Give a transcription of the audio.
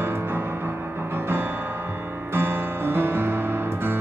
(no speech)